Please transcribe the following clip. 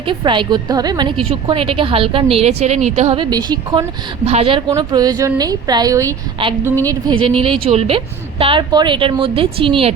Fry করতে হবে, মানে কিছুক্ষণ এটাকে হালকা নেড়ে চেড়ে নিতে হবে, বেশিক্ষণ ভাজার কোনো প্রয়োজন নেই, প্রায় ওই 1-2 মিনিট ভেজে নিলেই চলবে। তারপর এটার মধ্যে চিনি অ্যাড